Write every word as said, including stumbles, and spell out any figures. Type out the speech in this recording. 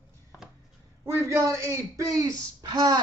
We've got a base patch.